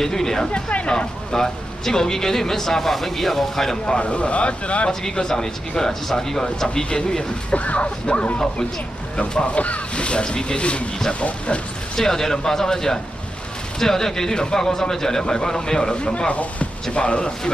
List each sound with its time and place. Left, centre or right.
0.0 s speech: centre
0.6 s speech: left
1.3 s speech: centre
3.8 s speech: left
5.0 s speech: centre
7.5 s speech: left
9.6 s speech: left
11.9 s speech: centre
16.3 s speech: left
16.9 s speech: left